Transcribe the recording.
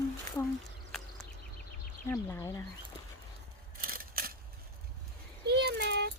ฟอง งามหลายนะคะ Hier.